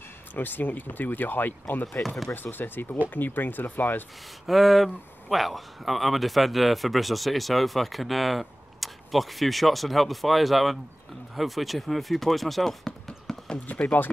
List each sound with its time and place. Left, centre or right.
0.3 s speech: left
4.5 s speech: centre
13.7 s speech: left